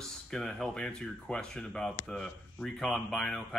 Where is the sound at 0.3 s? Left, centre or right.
Centre.